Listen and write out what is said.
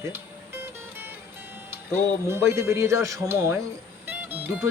তো মুম্বাইতে বেরিয়ে যাওয়ার সময় দুটো